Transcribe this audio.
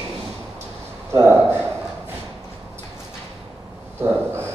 Так. Так.